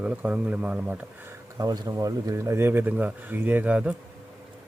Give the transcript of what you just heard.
కరుంగలి మాల అన్నమాట. కావాల్సిన వాళ్ళు అదేవిధంగా ఇదే కాదు.